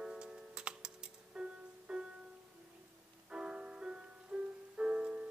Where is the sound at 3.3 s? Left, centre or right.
Centre.